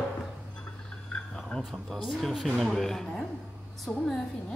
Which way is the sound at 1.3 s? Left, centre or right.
Centre.